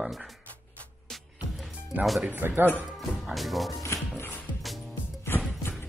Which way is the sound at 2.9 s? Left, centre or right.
Centre.